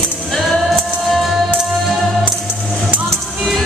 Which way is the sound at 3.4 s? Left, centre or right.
Centre.